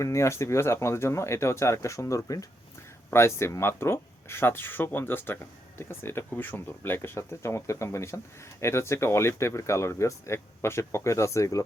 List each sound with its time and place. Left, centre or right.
0.0 s speech: left
3.1 s speech: left